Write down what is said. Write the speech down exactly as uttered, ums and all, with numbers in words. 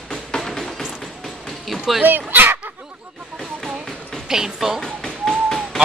You put Wait. Painful.